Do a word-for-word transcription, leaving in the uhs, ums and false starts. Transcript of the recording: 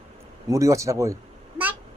মুরগি বাচ্চাটা কই?